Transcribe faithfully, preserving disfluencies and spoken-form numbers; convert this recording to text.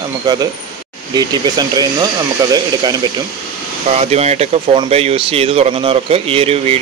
നമുക്കത് D T P സെൻറ്ററിൽ നിന്ന് നമുക്കത് എടുക്കാനും പറ്റും. അപ്പോൾ ആദ്യമായിട്ടൊക്കെ ഫോൺ പേ യൂസ് ചെയ്ത് തുടങ്ങുന്നവർക്ക് ഈ ഒരു വീഡിയോ.